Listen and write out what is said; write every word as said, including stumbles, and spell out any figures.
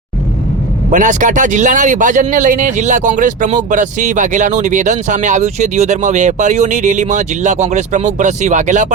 બનાસકાંઠા જિલ્લાના વિભાજનને લઈને જિલ્લા કોંગ્રેસ પ્રમુખ ભરતસિંહ વાઘેલાનું નિવેદન સામે આવ્યું છે. દિયોદરમાં વેપારીઓની રેલીમાં જિલ્લા કોંગ્રેસ પ્રમુખ ભરતસિંહ વાઘેલા.